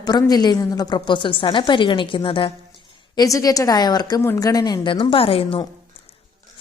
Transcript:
മലപ്പുറം ജില്ലയിൽ നിന്നുള്ള പ്രപ്പോസൽസാണ് പരിഗണിക്കുന്നത്. എഡ്യൂക്കേറ്റഡ് ആയവർക്ക് മുൻഗണനയുണ്ടെന്നും പറയുന്നു.